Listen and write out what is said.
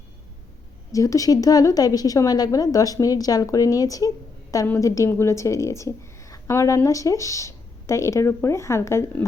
যেহেতু সিদ্ধ আলু তাই বেশি সময় লাগবে না, 10 মিনিট জাল করে নিয়েছি, তার মধ্যে ডিমগুলো ছেড়ে দিয়েছি। আমার রান্না শেষ, তাই এটার উপরে হালকা।